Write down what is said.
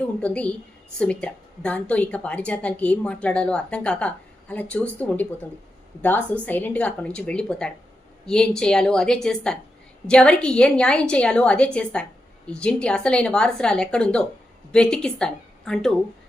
ఉంటుంది సుమిత్ర. దాంతో ఇక పారిజాతానికి ఏం మాట్లాడాలో అర్థం కాక అలా చూస్తూ ఉండిపోతుంది. దాసు సైలెంట్గా అక్కడి నుంచి వెళ్ళిపోతాడు. ఏం చేయాలో అదే చేస్తాను, ఎవరికి ఏ న్యాయం చేయాలో అదే చేస్తాను, ఈ ఇంటి అసలైన వారసురాలు ఎక్కడుందో వెతికిస్తాను అంటూ.